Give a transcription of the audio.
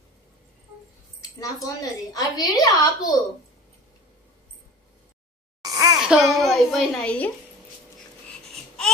నా ఫోన్ అది, ఆ వీడియో ఆపు. సో అయిపోయినాయి.